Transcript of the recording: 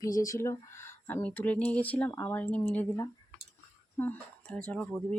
ভিজেছিল, আমি তুলে নিয়ে গেছিলাম, আবার এনে মিলে দিলাম। তাহলে চলো রোদ।